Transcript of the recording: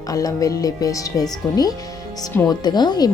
అల్లం వెల్లుల్లి పేస్ట్ వేసుకుని స్మూత్గా ఈ